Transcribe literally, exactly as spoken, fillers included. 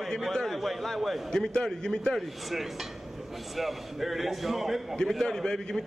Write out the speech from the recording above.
Give me thirty. Lightweight, lightweight. Give me thirty. Give me thirty. Six, seven. There it is. Come on, baby. Give me thirty, baby. Give me.